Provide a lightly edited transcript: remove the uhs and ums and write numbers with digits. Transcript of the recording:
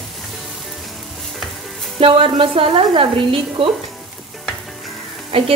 Now our masalas have really cooked. I can